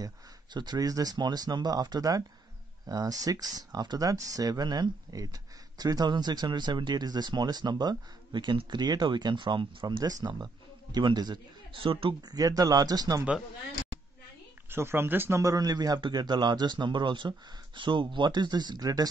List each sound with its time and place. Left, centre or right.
0.0 s speech: right
12.2 s speech: right
14.7 s speech: right
15.4 s speech: right
17.2 s speech: right
18.2 s speech: right